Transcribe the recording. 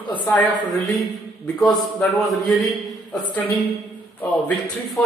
A sigh of relief because that was really a stunning victory for